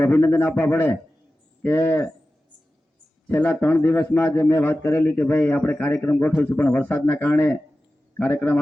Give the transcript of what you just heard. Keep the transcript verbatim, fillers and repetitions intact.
અભિનંદન આપવા પડે કે છેલ્લા ત્રણ દિવસમાં જ મેં વાત કરેલી કે ભાઈ, આપણે કાર્યક્રમ ગોઠવીશું, પણ વરસાદના કારણે કાર્યક્રમ.